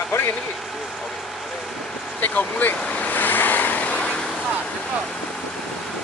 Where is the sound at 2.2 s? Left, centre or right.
Left.